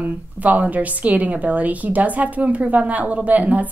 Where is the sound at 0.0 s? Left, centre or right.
Right.